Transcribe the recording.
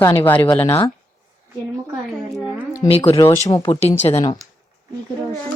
కాని వారి వలన జనము కాని వలన మీకు రోషము పుట్టించెదను. మీకు రోషం.